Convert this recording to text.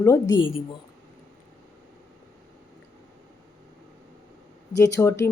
দিয়ে দিব। যে 6টি।